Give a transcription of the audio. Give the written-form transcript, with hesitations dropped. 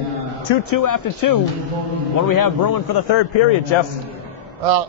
2-2 after 2. What do we have brewing for the third period, Jeff? Well,